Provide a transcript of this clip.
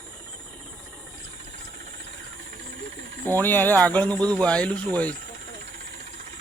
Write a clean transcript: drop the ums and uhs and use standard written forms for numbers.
પોણી અરે આગળનું બધું વાયેલું શું હોય.